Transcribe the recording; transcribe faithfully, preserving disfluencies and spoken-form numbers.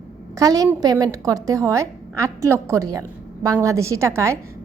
কালীন পেমেন্ট করতে হয় আট লক্ষ রিয়াল, বাংলাদেশি টাকায়।